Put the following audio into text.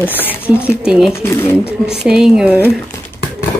O que que tem aqui dentro? Senhor.